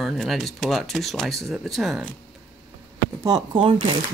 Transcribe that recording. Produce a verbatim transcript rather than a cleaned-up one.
And I just pull out two slices at the time. The popcorn came from